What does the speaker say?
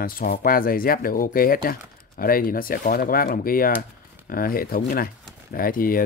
Xỏ qua giày dép đều ok hết nhá. Ở đây thì nó sẽ có cho các bác là một cái hệ thống như này. Đấy thì.